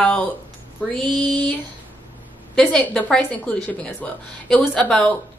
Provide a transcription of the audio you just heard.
Three. The price included shipping as well. It was about